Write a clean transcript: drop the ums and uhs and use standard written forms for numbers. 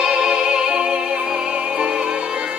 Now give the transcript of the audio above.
(no speech)